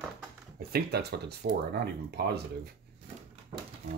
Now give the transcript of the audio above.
I think that's what it's for. I'm not even positive.